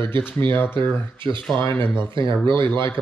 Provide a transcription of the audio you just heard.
It gets me out there just fine, and the thing I really like